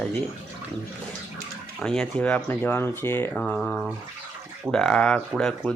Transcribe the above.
અહીંયાથી હવે આપણે જવાનું છે કુડા. આ કુડા.